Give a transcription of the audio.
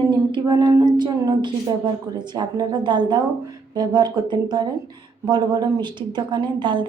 নিমকি বানানোর জন্য ঘি ব্যবহার করেছি, আপনারা ডালডাও ব্যবহার করতে পারেন। বড় বড় মিষ্টির দোকানে ডালডা।